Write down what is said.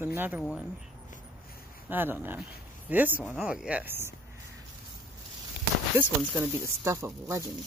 Another one. I don't know. This one, oh yes. This one's going to be the stuff of legend.